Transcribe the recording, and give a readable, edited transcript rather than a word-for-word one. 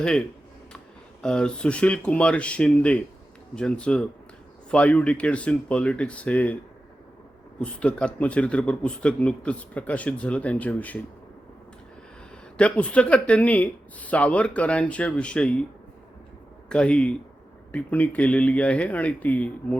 हे सुशील कुमार शिंदे, ज्यांचं 5 decades in politics हे पुस्तक, आत्मचरित्रपर पुस्तक नुकतंच प्रकाशित झालं, त्यांच्याविषयी. त्या पुस्तकात त्यांनी सावरकरांच्या विषयी काही टिप्पणी केलेली आहे आणि ती.